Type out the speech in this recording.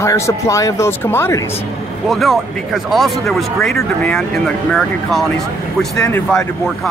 Higher supply of those commodities. Well, no, because also there was greater demand in the American colonies, which then invited more